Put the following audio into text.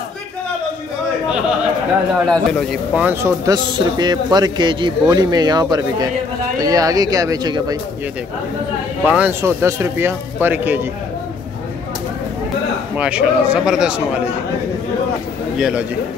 चलो जी 510 रुपये पर केजी बोली में यहाँ पर बिके। तो ये आगे क्या बेचेगा भाई, ये देखो 510 रुपया पर केजी, माशाल्लाह ज़बरदस्त माल है जी। ये लो जी।